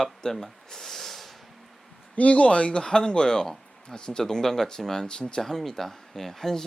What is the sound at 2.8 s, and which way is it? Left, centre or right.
Speech, left.